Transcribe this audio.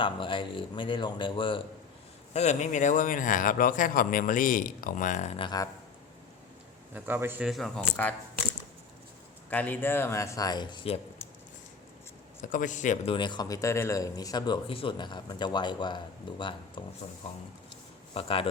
ต่ำอะไรหรือไม่ได้ลง driver ถ้าเกิดไม่มี driver ไม่มีปัญหาครับ เราแค่ถอด memory ออกมานะครับ แล้วก็ไปซื้อส่วนของการ์ด reader มาใส่เสียบ แล้วก็ไปเสียบดูในคอมพิวเตอร์ได้เลยนี่สะดวกที่สุดนะครับ มันจะไวกว่าดูผ่านตรงส่วนของ ปากกาโดย